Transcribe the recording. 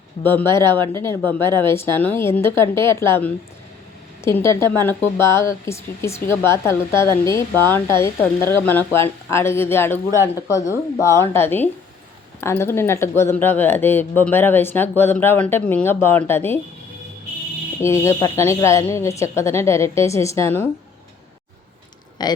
బొంబాయి రవ్వ అంటే నేను బొంబాయి రవ్వ వేసినాను. ఎందుకంటే అట్లా తింటుంటే మనకు బాగా క్రిస్పీ క్రిస్పీగా బాగా తగులుతుందండి, బాగుంటుంది. తొందరగా మనకు అడుగుది అడుగు కూడా అంటుకోదు, బాగుంటుంది. అందుకు నేను అట్లా గోధుమ రవ్వ అదే బొంబాయి రవ్వ వేసిన. గోధుమ రవ్వ అంటే ఇంకా బాగుంటుంది. ఇది పట్టుకోనికి రాదని ఇంకా చెక్కతోనే డైరెక్ట్ వేసేసినాను.